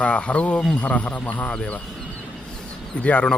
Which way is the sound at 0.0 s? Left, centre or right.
Left.